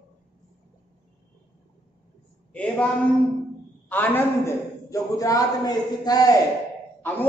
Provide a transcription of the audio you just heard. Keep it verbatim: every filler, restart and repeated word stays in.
एवं आनंद जो गुजरात में स्थित है।